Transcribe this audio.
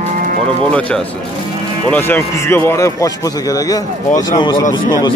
Mana bolachasi. Bolasi ham kuzga borib qochib bo'lsa kerak-a. Hozir ham bolasi.